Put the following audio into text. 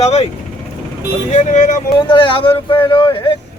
50, 15,350 రూపాయలు.